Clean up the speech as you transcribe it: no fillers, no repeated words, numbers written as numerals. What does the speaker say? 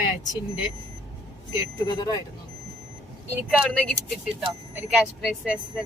ബാച്ചിന്റെ get together ആയിരുന്നു. എനിക്ക് അവിടുന്ന് ഗിഫ്റ്റ് കിട്ടോ, ഒരു cash prize.